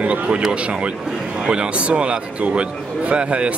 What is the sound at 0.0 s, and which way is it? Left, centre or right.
Speech, right.